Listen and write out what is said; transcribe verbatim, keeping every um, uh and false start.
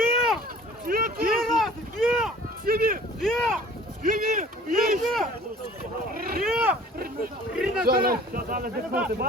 Все, ну.